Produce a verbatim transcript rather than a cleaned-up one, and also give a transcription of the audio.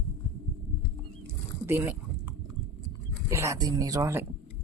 దీన్ని ఇలా దీన్ని ఇరవాలి.